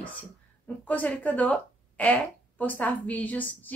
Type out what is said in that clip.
O conselho que eu dou é postar vídeos